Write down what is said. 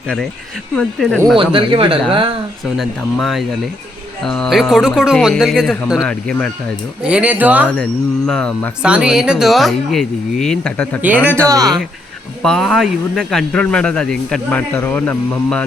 ಮತ್ತು ನನ್ನ ಮಗ ಒಂದಲ್ಗೆ ಮಲಗಿದ್ದ. ಮಾಡಲ್ವಾ? ಸೊ ನನ್ನ ತಮ್ಮ ಇದ್ದಾನೆ. ಅಯ್ಯೋ, ಕೊಡು, ಕೊಡು, ಮತ್ತೆ ಒಂದಲ್ಗೆ. ಅಮ್ಮ ಅಡುಗೆ ಮಾಡ್ತಾ ಇದ್ರು. ಏನಿದು? So, ನನ್ನ ಮಕ್ಕಳು ಸಾನು, ಏನದು? ಕೈಗೆ ಇದು ಏನ್ ತಟ ತಟ ಏನದು? ಅಂತವೆ. ಅಪ್ಪಾ, ಇವ್ರನ್ನ ಕಂಟ್ರೋಲ್ ಮಾಡೋದು ಅದು ಹೆಂಗ್ ಕಟ್ ಮಾಡ್ತಾರೋ ನಮ್ಮಮ್ಮ.